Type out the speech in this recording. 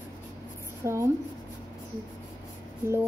From low.